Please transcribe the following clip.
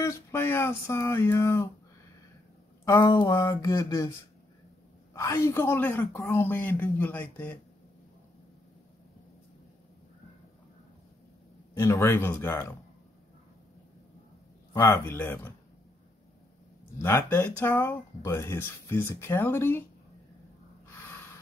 Play I saw, yo. Oh my goodness. How you gonna let a grown man do you like that? And the Ravens got him. 5'11". Not that tall, but his physicality.